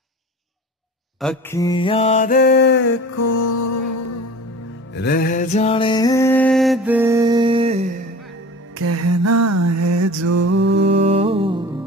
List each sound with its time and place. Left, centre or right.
1.2 s mantra: centre; by 3.0 s left
3.2 s music: left
4.9 s music: left; by 7.8 s centre
8.7 s mantra: right
10.4 s mantra: right
11.1 s music: centre